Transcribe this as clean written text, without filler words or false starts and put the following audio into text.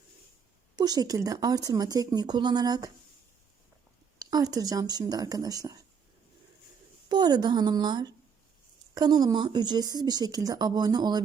Bu şekilde artırma tekniği kullanarak artıracağım şimdi arkadaşlar. Bu arada hanımlar, kanalıma ücretsiz bir şekilde abone olabilirsiniz.